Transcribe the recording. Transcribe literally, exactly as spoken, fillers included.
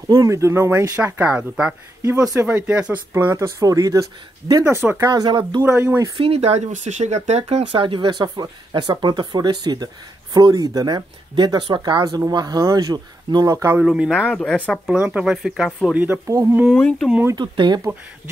Úmido, não é encharcado, tá? E você vai ter essas plantas floridas dentro da sua casa, ela dura aí uma infinidade, você chega até a cansar de ver essa, essa planta florescida, florida, né? Dentro da sua casa, num arranjo, num local iluminado, essa planta vai ficar florida por muito, muito tempo.